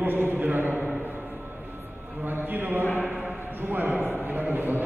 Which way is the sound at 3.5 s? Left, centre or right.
Right.